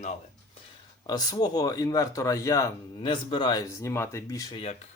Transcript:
Свого інвертора я не збираюсь знімати більше як